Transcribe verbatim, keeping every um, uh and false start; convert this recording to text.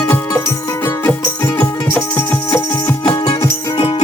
(no speech)